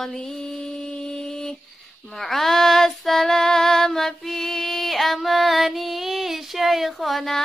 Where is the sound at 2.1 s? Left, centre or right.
Centre.